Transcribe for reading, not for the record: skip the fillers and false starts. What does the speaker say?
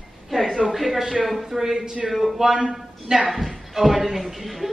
Okay, so kick our shoe. 3, 2, 1, now. Oh, I didn't even kick it.